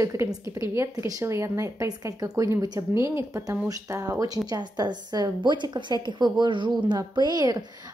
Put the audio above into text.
Крымский привет! Решила я поискать какой-нибудь обменник, потому что очень часто с ботиков всяких вывожу на Payeer.